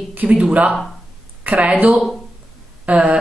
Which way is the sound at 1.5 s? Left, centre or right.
Right.